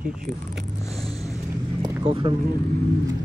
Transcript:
Teach you. Go from here.